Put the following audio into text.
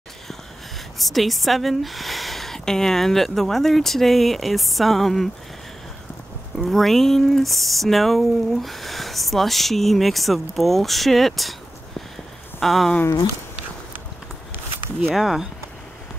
It's day 7, and the weather today is some rain, snow, slushy mix of bullshit. Yeah.